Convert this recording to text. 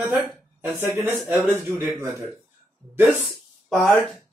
Method and second is average due date method. This part